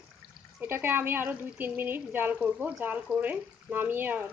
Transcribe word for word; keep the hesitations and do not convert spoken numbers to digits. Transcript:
এটাকে আমি আরও দুই তিন মিনিট জাল করব। জাল করে নামিয়ে।